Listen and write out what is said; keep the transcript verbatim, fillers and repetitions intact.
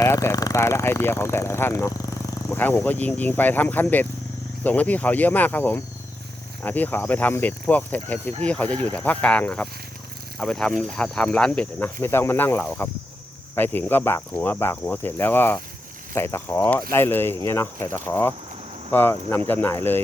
แล้วแต่สไตล์และไอเดียของแต่ละท่านเนาะ บางครั้งผมก็ยิงยิงไปทำคันเบ็ด ส่งให้พี่เขาเยอะมากครับผม อ่าพี่เขาเอาไปทำเบ็ดพวกแถบที่พี่เขาจะอยู่แถวภาคกลางอะครับ เอาไปทำทำร้านเบ็ดอะนะไม่ต้องมานั่งเหลาครับ ไปถึงก็บากหัวบากหัวเสร็จแล้วก็ใส่ตะขอได้เลยอย่างเงี้ยเนาะใส่ตะขอ ก็นำจำหน่ายเลย